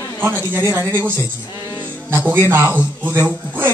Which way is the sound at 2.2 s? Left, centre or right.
Right.